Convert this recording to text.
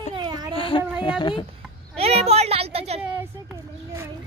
नहीं आ रहा है भाई अभी. ए, मैं बॉल डालता, चल. ऐसे ऐसे खेलेंगे भाई.